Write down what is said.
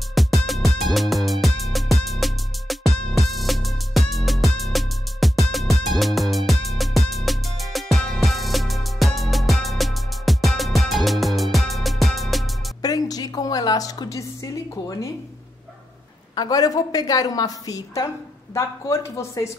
Prendi com um elástico de silicone. Agora eu vou pegar uma fita da cor que vocês